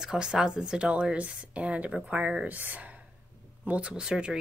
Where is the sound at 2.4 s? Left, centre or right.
Right; by 4.4 s centre.